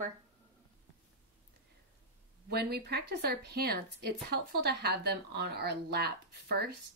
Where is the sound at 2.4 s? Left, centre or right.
Right.